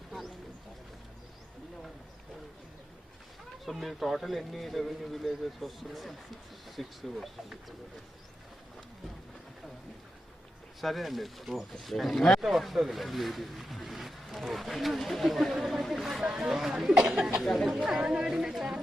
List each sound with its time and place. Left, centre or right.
3.7 s speech: centre
10.8 s speech: centre
16.2 s speech: centre
17.4 s speech: centre
18.0 s a woman's voice: centre